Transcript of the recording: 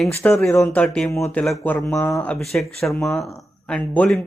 Youngster ಇರುವಂಥ team, Tilak Varma, Abhishek Sharma and bowling.